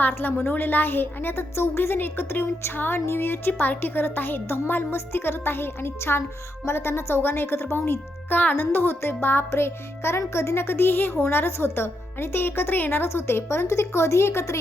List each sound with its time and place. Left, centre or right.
0.1 s a woman's voice: left
8.4 s a woman's voice: left
13.7 s speech: left